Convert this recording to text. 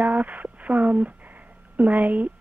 Off from my